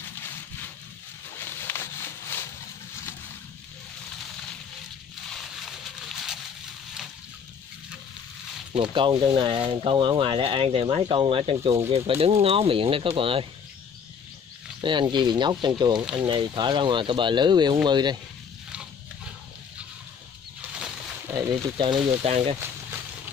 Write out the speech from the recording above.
Một con trong này, con ở ngoài để ăn thì mấy con ở trong chuồng kia phải đứng ngó miệng đó các bạn ơi. Mấy anh kia bị nhốt trong chuồng, anh này thả ra ngoài cái bờ lưới B40 đây. Đây, để tôi cho nó vô trang cái.